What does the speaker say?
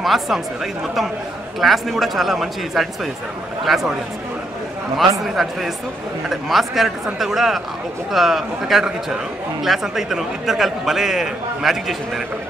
Mass songs కదా, ఇది మొత్తం క్లాస్ని కూడా చాలా మంచి సాటిస్ఫై చేశారు అనమాట. క్లాస్ ఆడియన్స్ కూడా మాస్ని సాటిస్ఫై చేస్తూ, అంటే మాస్ క్యారెక్టర్స్ అంతా కూడా ఒక క్యారెక్టర్కి ఇచ్చారు, క్లాస్ అంతా ఇతను ఇద్దరు కలిపి భలే మ్యాజిక్ చేసింది డైరెక్టర్.